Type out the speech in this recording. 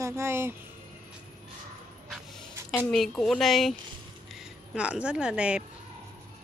Các em. Em mì cũ đây, ngọn rất là đẹp.